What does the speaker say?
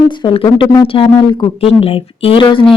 Welcome to my channel cooking life. ఈరోజు నేను